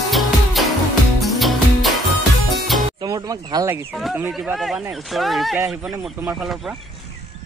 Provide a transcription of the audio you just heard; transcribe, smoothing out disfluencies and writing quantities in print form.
চ' মোৰ তোমাক ভাল লাগিছে, তুমি কিবা ক'বানে? উত্তৰ ৰিপ্লাই আহিবনে মোৰ তোমাৰ ফালৰ পৰা?